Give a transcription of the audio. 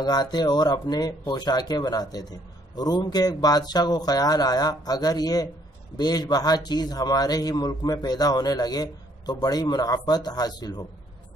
मंगाते और अपने पोशाकें बनाते थे। रूम के एक बादशाह को ख्याल आया, अगर ये बेशबहा चीज़ हमारे ही मुल्क में पैदा होने लगे तो बड़ी मुनाफत हासिल हो।